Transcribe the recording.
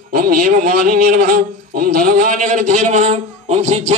ఓం హేమమాలిన్యే నమః. ఓం ధనధాన్యగర్ధే నమః. ఓం సిద్ధే.